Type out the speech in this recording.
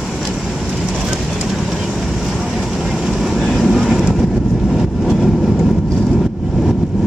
(no speech)